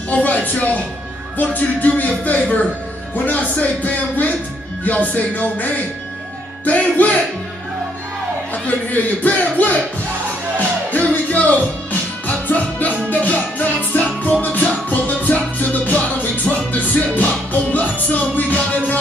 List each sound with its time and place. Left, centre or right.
0.1 s speech: left
1.4 s speech: left
8.6 s speech: left
10.9 s music: left